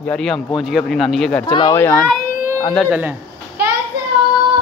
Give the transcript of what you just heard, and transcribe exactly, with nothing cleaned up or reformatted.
यार ये हम पहुंच गए अपनी नानी के घर। चलाओ यार अंदर चलें। कैसे हो?